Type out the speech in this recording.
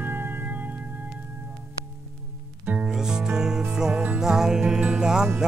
Röster från alla.